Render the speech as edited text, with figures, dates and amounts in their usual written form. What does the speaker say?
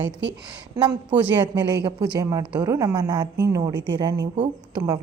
ಇದ್ವಿ. ನಮ್ಮ ಪೂಜೆ ಆದಮೇಲೆ ಈಗ ಪೂಜೆ ಮಾಡಿದವರು ನಮ್ಮ ನಾದಿನಿ ನೋಡಿದ್ದೀರಾ ನೀವು ತುಂಬ.